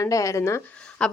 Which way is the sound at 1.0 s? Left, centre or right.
Centre.